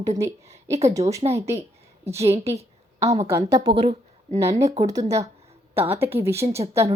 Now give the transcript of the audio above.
ఉంటుంది. ఇక జ్యోత్స్న అయితే, ఏంటి ఆమెకంత పొగరు, నన్నే కొడుతుందా, తాతకి విషయం చెప్తాను.